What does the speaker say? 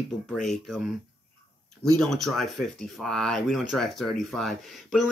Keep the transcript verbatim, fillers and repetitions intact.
People break them. We don't drive fifty-five. We don't drive thirty-five. But